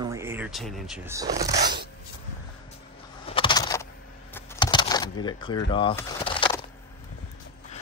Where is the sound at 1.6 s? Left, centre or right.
Right.